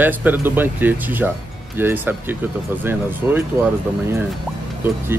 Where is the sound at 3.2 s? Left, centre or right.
Centre.